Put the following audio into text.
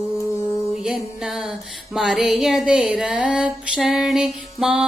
ಎನ್ನ ಮರೆಯದೆ ರಕ್ಷಣೆ.